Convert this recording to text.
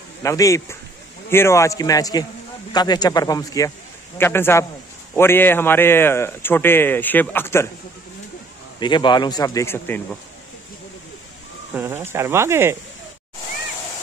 Navdeep hero आज की match के, काफ़ी अच्छा परफॉर्मेंस किया कैप्टन साहब। और ये हमारे छोटे शेब अख्तर, देखिए बालों से आप देख सकते हैं इनको, शर्मा गए।